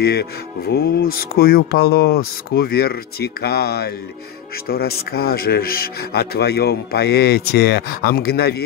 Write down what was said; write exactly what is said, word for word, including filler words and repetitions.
В узкую полоску вертикаль. Что расскажешь о твоем поэте, о мгновении?